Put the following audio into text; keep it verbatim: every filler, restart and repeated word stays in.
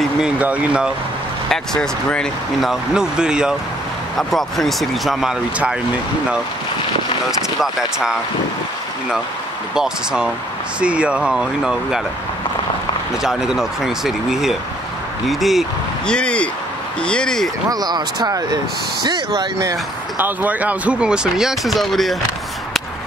Mingo, you know, Access Granted, you know, new video. I brought Cream City Drama out of retirement, you know. You know, it's about that time. You know, the boss is home, C E O home, you know, we gotta let y'all nigga know Cream City, we here. You dig? You dig? You dig? My little arm's tired as shit right now. I was working, I was hooping with some youngsters over there.